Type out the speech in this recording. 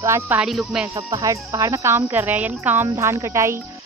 तो आज पहाड़ी लुक में सब पहाड़ में काम कर रहे हैं, यानी काम, धान कटाई।